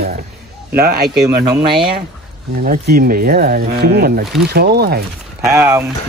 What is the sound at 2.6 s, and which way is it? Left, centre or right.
Speech, right.